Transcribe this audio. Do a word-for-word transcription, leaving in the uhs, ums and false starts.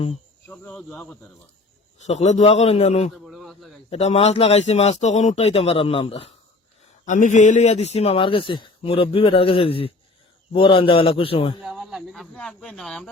সকলে দোয়া করেন জানো। এটা মাছ লাগাইছি, মাছ তো এখন উঠাইতাম পারাম না আমরা। আমি ফেল ইয়া দিছি মামার কাছে, মুরব্বী বেটার কাছে দিছি, বর আনজাওয়ালা সময়। আপনি।